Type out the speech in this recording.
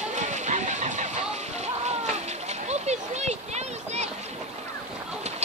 Up is right, down is left.